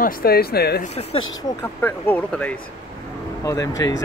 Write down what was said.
Nice day, isn't it? Let's just walk up a bit. Oh, look at these old MGs.